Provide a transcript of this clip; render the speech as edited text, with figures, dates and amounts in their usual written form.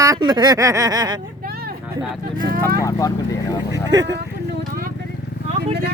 น หน้าตาคือคำหมอดป้อนคุณเดชนะครับผมครับ คุณหนูทิพย์ อ๋อคุณ